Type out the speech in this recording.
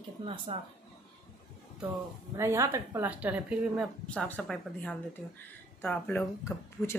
कितना साफ। तो मेरा यहाँ तक प्लास्टर है, फिर भी मैं साफ़ सफाई पर ध्यान देती हूँ। तो आप लोग पूछ।